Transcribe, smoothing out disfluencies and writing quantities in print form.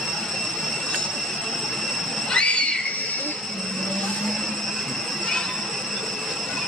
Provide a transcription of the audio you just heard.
(no speech)